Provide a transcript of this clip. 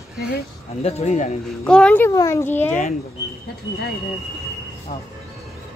अंदर थोड़ी जाने देंगे। कौन से भगवान जी है? जैन भगवान। ठंडा इधर। हाँ।